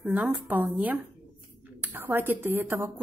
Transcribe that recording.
Нам вполне хватит и этого.